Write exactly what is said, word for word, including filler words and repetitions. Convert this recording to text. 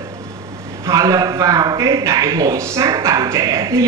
Họ lập vào cái đại hội sáng tạo trẻ thế giới.